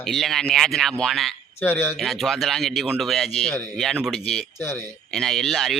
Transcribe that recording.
இல்லைங்க, நேற்று நான் போனேன். சரி, அதுக்கு? நான் சோத்தெல்லாம் கட்டி கொண்டு போயாச்சு. சரி. வேன் பிடிச்சி. சரி. ஏன்னா எல்லாம் அறிவு.